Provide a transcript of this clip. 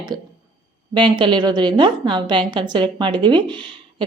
ಬ್ಯಾಂಕಲ್ಲಿರೋದ್ರಿಂದ ನಾವು ಬ್ಯಾಂಕನ್ನು ಸೆಲೆಕ್ಟ್ ಮಾಡಿದ್ದೀವಿ.